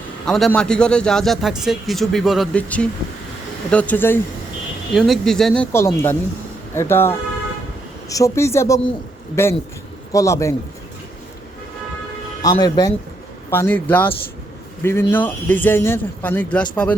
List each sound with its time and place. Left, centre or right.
0.3 s speech: centre
12.4 s speech: centre